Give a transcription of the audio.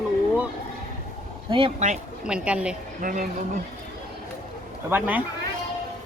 รู้ เฮ้ยไม่ เหมือนกันเลย ไม่ ไปวัดไหม?